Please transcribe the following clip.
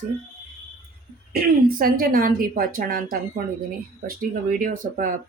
ಸಂಜೆ ನಾನು ದೀಪ ಹಚ್ಚೋಣ ಅಂತ ಅಂದ್ಕೊಂಡಿದ್ದೀನಿ. ಫಸ್ಟ್ ಈಗ ವೀಡಿಯೋ ಸ್ವಲ್ಪ.